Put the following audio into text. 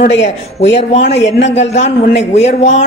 உன்னுடைய உயர்வான எண்ணங்கள் தான் உன்னை உயர்வான